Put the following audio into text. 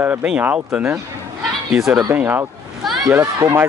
Era bem alta, né? O piso era bem alto. E ela ficou mais